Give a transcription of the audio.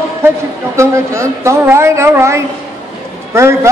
Touch it, don't touch it. All right, all right. It's very